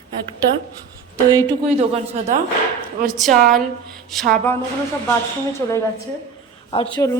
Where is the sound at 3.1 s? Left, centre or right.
Centre.